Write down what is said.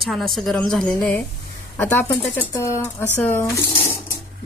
छान असं गरम झालेलं आहे. आता आपण त्याच्यात असं.